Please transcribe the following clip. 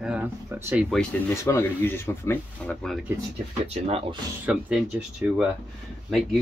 But save wasting this one, I'm going to use this one for me. I'll have one of the kids' certificates in that or something just to make